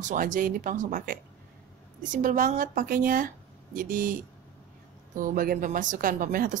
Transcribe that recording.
Langsung aja ini langsung pakai. Ini simpel banget pakainya. Jadi tuh bagian pemasukan, pemain satu.